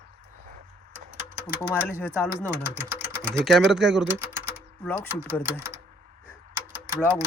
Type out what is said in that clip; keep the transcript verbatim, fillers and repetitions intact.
Pump मारल्याशिवाय चालूच नाही होणार ते. आता हे कॅमेऱ्यात काय करतोय? ब्लॉग शूट करतोय, ब्लॉग.